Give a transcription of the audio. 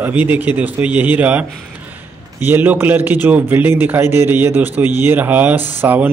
अभी देखिए दोस्तों, यही रहा येलो कलर की जो बिल्डिंग दिखाई दे रही है दोस्तों, ये रहा सावन।